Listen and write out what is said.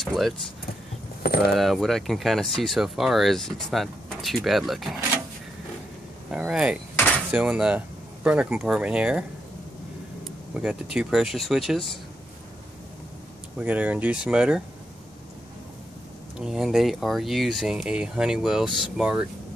Splits, but what I can kind of see so far is it's not too bad looking. Alright, so in the burner compartment here, we got the two pressure switches, we got our inducer motor, and they are using a Honeywell Smart.